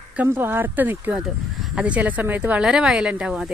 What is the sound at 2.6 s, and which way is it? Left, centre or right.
Speech, centre.